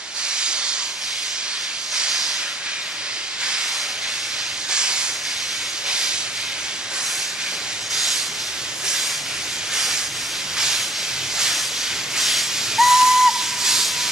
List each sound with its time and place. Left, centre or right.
0.4 s hiss: centre
2.0 s hiss: centre
4.7 s hiss: centre
7.9 s hiss: centre
11.3 s hiss: centre